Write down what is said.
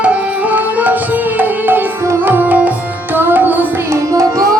হরষিত তব প্রেম।